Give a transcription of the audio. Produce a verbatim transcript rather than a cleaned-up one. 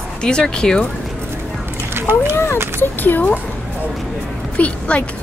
These are cute. Oh yeah, these are cute. But like.